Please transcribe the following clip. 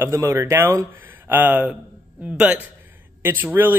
of the motor down. But it's really